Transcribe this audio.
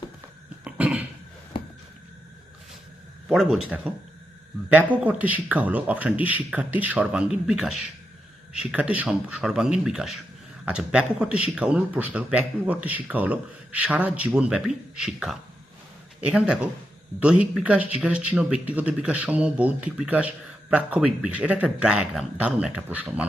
পরে বলছি দেখো, ব্যাপক অর্থে শিক্ষা হলো অপশান ডি শিক্ষার্থীর সর্বাঙ্গীন বিকাশ, শিক্ষার্থীর সর্বাঙ্গীন বিকাশ। আচ্ছা, ব্যাপক অর্থে শিক্ষা, অনুরূপ প্রশ্ন দেখো, ব্যাপক অর্থে শিক্ষা হলো সারা জীবনব্যাপী শিক্ষা। এখানে দেখো দৈহিক বিকাশ জিজ্ঞাসা চিহ্ন, ব্যক্তিগত বিকাশ সমূহ, বৌদ্ধিক বিকাশ, প্রাক্ষবিক বিকাশ। এটা একটা ডায়াগ্রাম, দারুণ একটা প্রশ্ন।